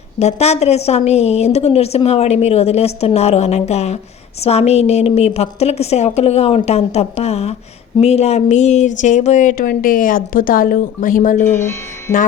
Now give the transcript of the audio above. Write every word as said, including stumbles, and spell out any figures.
దత్తాత్రేయ స్వామి ఎందుకు నృసింహవాడి మీరు వదిలేస్తున్నారు అనగా, స్వామి నేను మీ భక్తులకు సేవకులుగా ఉంటాను తప్ప మీలా మీరు చేయబోయేటువంటి అద్భుతాలు మహిమలు నా.